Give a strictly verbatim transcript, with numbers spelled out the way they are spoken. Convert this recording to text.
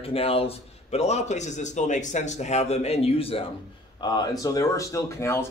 Canals, but a lot of places it still makes sense to have them and use them. Uh, and so there were still canals.